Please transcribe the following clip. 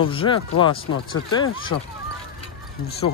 Вже класно, це те, що.